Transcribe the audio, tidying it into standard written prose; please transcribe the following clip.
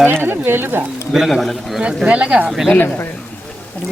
వెలుగా వెలగ వెలగ. వెలగ.